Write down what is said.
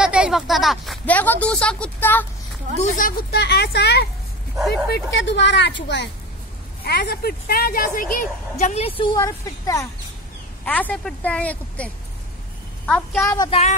तेज भगता था। देखो दूसरा कुत्ता ऐसा है, पिट पिट के दोबारा आ चुका है। ऐसे पिटते हैं जैसे कि जंगली सुअर पिटता है, ऐसे पिटते हैं ये कुत्ते। अब क्या बताएं।